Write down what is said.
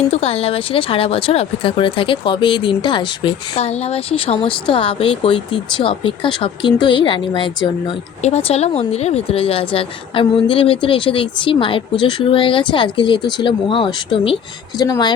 কিন্তু কালনাবাসীরা সারা বছর অপেক্ষা করে থাকে কবে এই দিনটা আসবে। কালনাবাসী সমস্ত আবেগ, ঐতিহ্য, অপেক্ষা সব কিন্তু এই রানীমায়ের জন্যই। এবার চলো মন্দিরের ভেতরে যাওয়া যাক। আর মন্দিরের ভেতরে এসে দেখছি মায়ের পুজো শুরু হয়ে গেছে। আজকে যেহেতু ছিল মহা অষ্টমী, সেজন্য মায়ের।